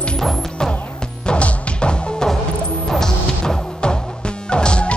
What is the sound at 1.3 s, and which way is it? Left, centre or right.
Music, left.